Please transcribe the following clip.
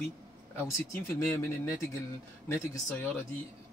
أو 60% من ناتج السيارة دي.